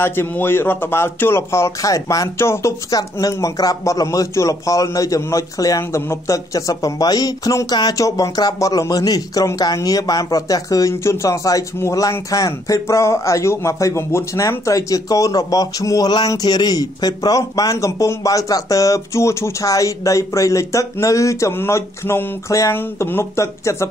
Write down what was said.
ជាមួយរដ្ឋបាលជលផលខេត្តបានចុះទប់ស្កាត់និងបង្ក្រាបបទល្មើសជលផលនៅចំណុចឃ្លាំងទំនប់ទឹក78។ ក្នុងការចុះបង្ក្រាបបទល្មើសនេះ ក្រុមការងារបានប្រទះឃើញជនសង្ស័យឈ្មោះឡាំងឋាន ភេទប្រុស អាយុ29ឆ្នាំ ត្រូវជាកូនរបស់ឈ្មោះឡាំងធីរី ភេទប្រុស បានកំពុងបើកត្រាក់ទ័រភ្ជួរឈូសឆាយដីព្រៃលិចទឹកនៅចំណុចក្នុងឃ្លាំងទំនប់ទឹក